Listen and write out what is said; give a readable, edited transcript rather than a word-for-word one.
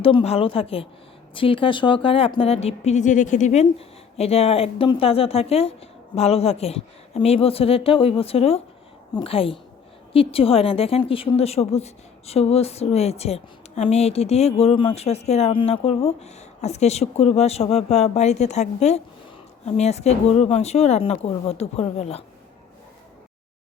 একদম ভালো থাকে। ছিলকা সহকারে আপনারা ডিপ ফ্রিজে রেখে দিবেন, এটা একদম তাজা থাকে, ভালো থাকে। আমি এই বছরেরটা ওই বছরও খাই, কিচ্ছু হয় না। দেখেন কি সুন্দর সবুজ সবুজ রয়েছে। আমি এটি দিয়ে গরুর মাংস আজকে রান্না করব। আজকে শুক্রবার, সবাই বাড়িতে থাকবে। আমি আজকে গরুর মাংস রান্না করব দুপুরবেলা।